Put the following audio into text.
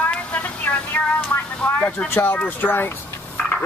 Got your child restraints.